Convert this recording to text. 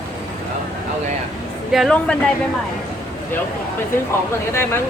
เอาไงอ่ะ เดี๋ยวลงบันไดไปใหม่ เดี๋ยวไปซื้อของก่อนก็ได้มั้ง